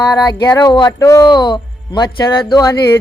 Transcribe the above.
મારા ઘેર ઓટો મચ્છર દોની.